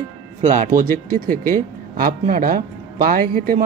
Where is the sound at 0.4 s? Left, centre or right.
Right.